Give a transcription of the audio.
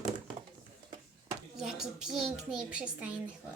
Jaki piękny i przystojny chłopiec.